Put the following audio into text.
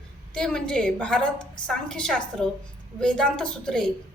ते म्हणजे भारत, सांख्यशास्त्र, वेदांत सूत्रे.